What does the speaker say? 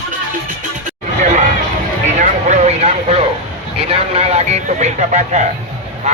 રૂપિયામાં ઇનામ ખોલો, ઇનામ ખોલો. ઇનામ ના લાગે તો પૈસા પાછા.